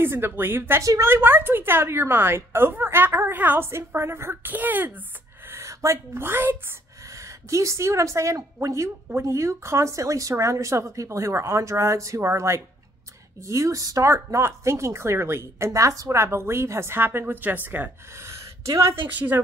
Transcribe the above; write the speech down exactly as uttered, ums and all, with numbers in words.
Reason to believe that she really were tweaked out of your mind over at her house in front of her kids. Like, what? Do you see what I'm saying? When you, when you constantly surround yourself with people who are on drugs, who are like, you start not thinking clearly. And that's what I believe has happened with Jessica. Do I think she's over?